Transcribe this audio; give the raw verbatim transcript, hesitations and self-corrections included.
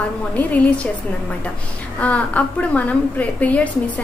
హార్మోన్ని release చేస్తుంది అనమాట. అప్పుడు మనం పీరియడ్స్ మిస్.